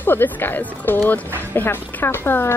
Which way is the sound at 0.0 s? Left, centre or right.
Left.